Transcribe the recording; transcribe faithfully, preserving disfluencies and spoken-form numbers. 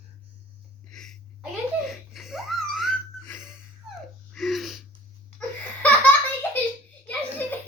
Arkadaşlar. Arkadaşlar.